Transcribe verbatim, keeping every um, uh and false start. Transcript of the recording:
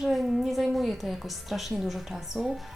Że nie zajmuje to jakoś strasznie dużo czasu.